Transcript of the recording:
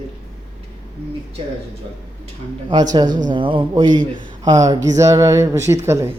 Mixture আছে জল ঠান্ডা। আচ্ছা আচ্ছা আচ্ছা, ওই হ্যাঁ, গিজার শীতকালে।